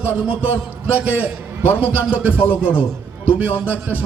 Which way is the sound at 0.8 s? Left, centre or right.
Right.